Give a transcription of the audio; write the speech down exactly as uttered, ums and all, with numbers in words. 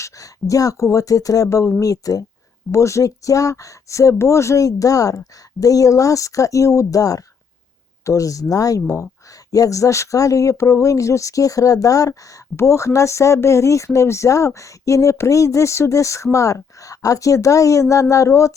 Дякувати треба вміти, бо життя – це Божий дар, де є ласка і удар. Тож знаймо, як зашкалює провин людських радар, Бог на себе гріх не взяв і не прийде сюди з хмар, а кидає на народ.